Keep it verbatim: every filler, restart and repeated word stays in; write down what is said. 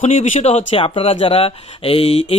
লক্ষণীয় বিষয়টা হচ্ছে, আপনারা যারা এই এই।